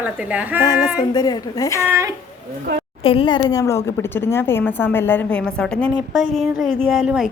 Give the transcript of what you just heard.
നല്ല സുന്ദരിയായിട്ടുണ്ട്. എല്ലാവരും ഞാൻ വ്ളോഗിൽ പിടിച്ചിട്ട് ഞാൻ ഫേമസ് ആകുമ്പോൾ എല്ലാവരും ഫേമസ് ആവട്ടെ. ഞാൻ എപ്പോൾ ഐലൈനർ എഴുതിയാലും.